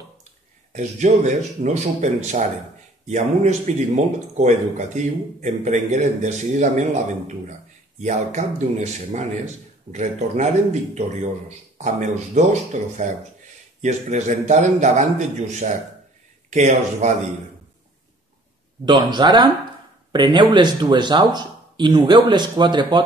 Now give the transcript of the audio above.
Els joves no s'ho pensaren i amb un esperit molt coeducatiu emprengueren decididament l'aventura i al cap d'unes setmanes retornaren victoriosos amb els dos trofeus i es presentaren davant de Josep, que els va dir: Doncs ara, preneu les dues aus i nugueu les quatre potes.